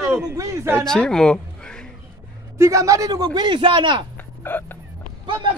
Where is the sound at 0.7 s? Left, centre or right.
Centre.